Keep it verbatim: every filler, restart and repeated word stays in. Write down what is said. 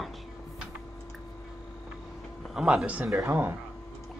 I'm about to send her home.